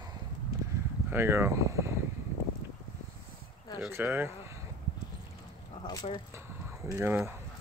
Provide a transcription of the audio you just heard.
Hi, girl. You okay? I'll help her. You gonna?